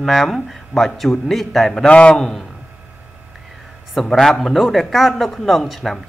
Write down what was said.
នាំបាទជូតនេះតែម្ដង។ សម្រាប់មនុស្សដែលកើតនៅក្នុងឆ្នាំ